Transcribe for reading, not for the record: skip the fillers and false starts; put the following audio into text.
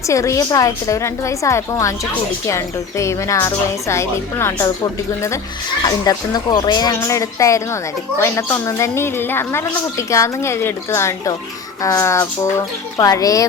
ചെറിയ പ്രായത്തിൽ ഒരു 2 വയസ്സായപ്പോൾ വാങ്ങിച്ച കുടുക്കയാണ് കേട്ടോ. ഇപ്പോൾ ഇവൻ 6 വയസ്സായത് ഇപ്പോഴാണ് കേട്ടോ അത് പൊട്ടിക്കുന്നത്. അതിന്റെ അകത്തുനിന്ന് കുറേ ഞങ്ങൾ എടുത്തായിരുന്നു. എന്നിട്ട് ഇപ്പോൾ അതിനകത്തൊന്നും തന്നെ ഇല്ല. എന്നാലൊന്ന് പൊട്ടിക്കാമെന്നും കരുതി എടുത്തതാണ് കേട്ടോ. അപ്പോൾ പഴയ